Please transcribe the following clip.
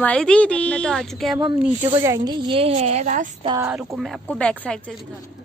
हमारी दीदी। मैं तो आ चुके हैं, अब हम नीचे को जाएंगे। ये है रास्ता, रुको मैं आपको बैक साइड से दिखाती हूँ।